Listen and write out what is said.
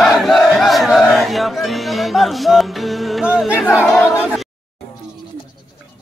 Thansani yapri no songwi.